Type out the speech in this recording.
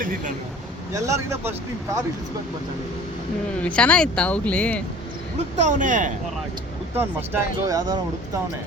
ಎಲ್ಲರಿಗಿಂತ ಫಸ್ಟ್ ನಿನ್ ಕಾರ್ ಇಳಿಸ್ಬೇಕು ಮಚ್ಚ ನೀನು. ಚೆನ್ನಾಗಿತ್ತಾ ಹೋಗ್ಲಿ? ಹುಡುಕ್ತಾವನೆ, ಹುಡುಕ್ತಾವನ್. ಮಸ್ಟ್ಯಾಂಗು ಯಾವ್ದಾರ ಹುಡುಕ್ತಾವನೆ.